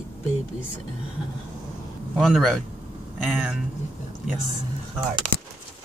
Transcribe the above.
Babies. We're on the road, and yes. Heart.